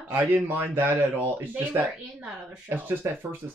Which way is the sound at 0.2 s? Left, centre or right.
Right.